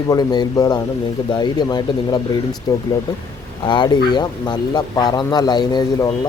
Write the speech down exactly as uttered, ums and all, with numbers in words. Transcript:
അടിപൊളി മെയിൽ ബേർഡാണ്. നിങ്ങൾക്ക് ധൈര്യമായിട്ട് നിങ്ങളുടെ ബ്രീഡിംഗ് സ്റ്റോക്കിലോട്ട് ആഡ് ചെയ്യാം. നല്ല പറന്ന ലൈനേജിലുള്ള.